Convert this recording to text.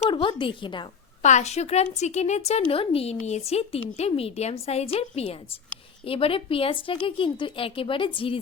করব দেখে নাও। 500 গ্রাম চিকেনের জন্য নিয়ে নিয়েছি 3টে মিডিয়াম সাইজের পেঁয়াজ। এবারে পেঁয়াজটাকে কিন্তু একেবারে ঝিরি।